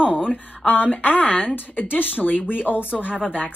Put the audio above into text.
And additionally, we also have a vaccine.